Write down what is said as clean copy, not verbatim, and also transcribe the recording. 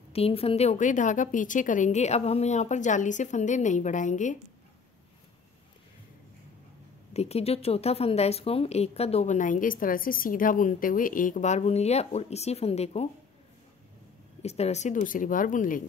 3 फंदे हो गए, धागा पीछे करेंगे। अब हम यहाँ पर जाली से फंदे नहीं बढ़ाएंगे। देखिए जो चौथा फंदा है इसको हम 1 का 2 बनाएंगे। इस तरह से सीधा बुनते हुए एक बार बुन लिया और इसी फंदे को इस तरह से दूसरी बार बुन लेंगे।